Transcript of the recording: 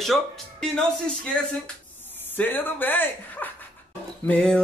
Fechou? E não se esqueçam, seja do bem! Meu.